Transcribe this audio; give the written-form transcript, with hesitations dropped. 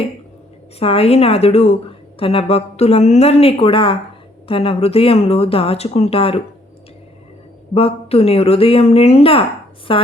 సాయినాథుడు తన భక్తులందరినీ కూడా తన హృదయంలో దాచుకుంటారు. భక్తుని హృదయం నిండా.